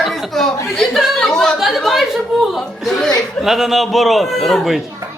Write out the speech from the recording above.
Мені треба, та не майже було. Дивись. Надо наоборот робити.